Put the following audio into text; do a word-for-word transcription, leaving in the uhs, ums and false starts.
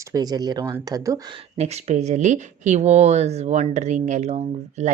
ಪೇಜಲ್ಲಿರುವಂಥದ್ದು. Next ಪೇಜಲ್ಲಿ, he was wandering along.